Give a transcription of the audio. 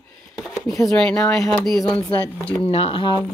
Because right now I have these ones that do not have